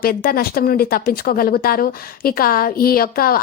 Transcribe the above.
పెద్ద నష్టం నుండి తప్పించుకోగలుగుతారు. ఇక ఈ యొక్క